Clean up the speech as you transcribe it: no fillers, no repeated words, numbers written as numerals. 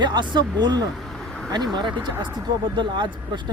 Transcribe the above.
हे असं बोलणं आणि मराठीच्या अस्तित्वाबद्दल आज प्रश्न.